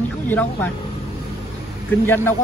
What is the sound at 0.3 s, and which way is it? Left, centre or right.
Speech, centre.